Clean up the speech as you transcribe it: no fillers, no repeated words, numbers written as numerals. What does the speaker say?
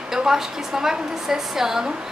Eu acho que isso não vai acontecer esse ano.